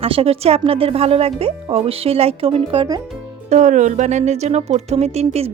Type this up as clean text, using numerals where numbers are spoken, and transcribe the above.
আশা করছি আপনাদের ভালো লাগবে। অবশ্যই লাইক কমেন্ট করবেন। তো রোল বানানোর জন্য প্রথমে 3 পিস।